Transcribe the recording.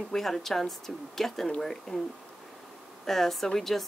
We had a chance to get anywhere, so we just